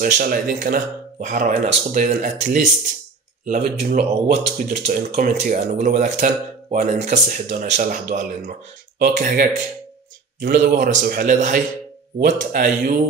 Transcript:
Insha Allah idinkana waxaan rabaa inaa isku daydan at least laba jumlo oo what ku jirto in commentiga aa nagula wadaagtaan, waana idinka sixi doonaa insha Allah hadduu Alla idmo. Okay, hagaag. Jumlada ugu horeysa waxay leedahay: "What are you?"